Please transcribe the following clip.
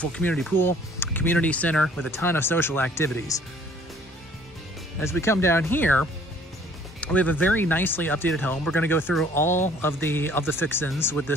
Community pool, community center with a ton of social activities. As we come down here, we have a very nicely updated home. We're going to go through all of the fixins with this.